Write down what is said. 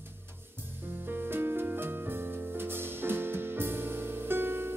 (no speech)